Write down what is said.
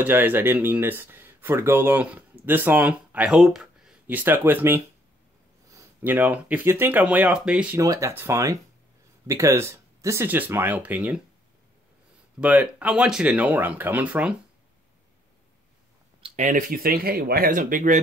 Apologize, I didn't mean this for to go long this long. I hope you stuck with me. You know, if you think I'm way off base, you know what? That's fine. Because this is just my opinion. But I want you to know where I'm coming from. And if you think, hey, why hasn't Big Red